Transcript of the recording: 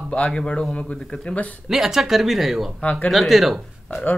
आगे बढ़ो, हमें कोई दिक्कत नहीं, बस। नहीं, अच्छा कर भी रहे हो आप। हाँ, करते रहो। और।